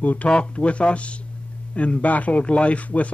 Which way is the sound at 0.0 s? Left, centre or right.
Left.